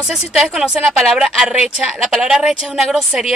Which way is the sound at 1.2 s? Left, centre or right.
Centre.